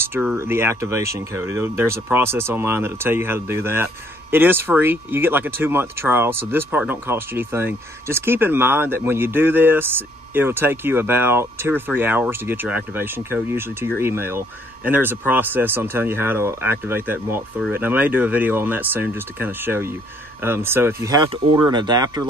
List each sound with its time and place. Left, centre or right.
0.1 s speech: centre